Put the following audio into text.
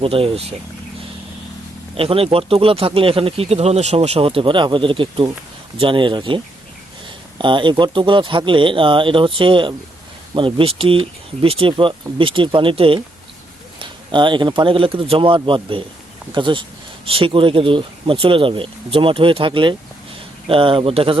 কোথায় হয়েছে। এখন এই গর্তগুলো থাকলে এখানে কী কী ধরনের সমস্যা হতে পারে আপনাদেরকে একটু জানিয়ে রাখি। এই গর্তগুলো থাকলে এটা হচ্ছে মানে বৃষ্টির পানিতে এখানে পানিগুলো কিন্তু জমাট বাঁধবে, গাছের শিকড়ে কিন্তু মানে চলে যাবে। জমাট হয়ে থাকলে দেখা।